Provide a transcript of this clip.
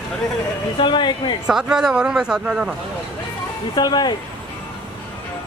विशाल भाई एक मिनट। साथ में आ जाओ वरुण भाई, साथ में आ जाओ ना। विशाल भाई।